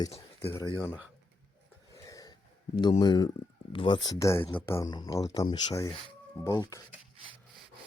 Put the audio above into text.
В тих районах. Думаю, 29, напевно, але там мішає болт.